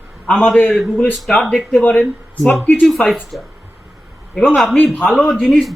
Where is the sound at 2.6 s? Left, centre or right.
Left.